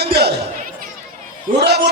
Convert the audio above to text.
देय। उड़ा।